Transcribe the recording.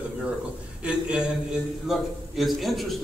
The miracle. Look, it's interesting.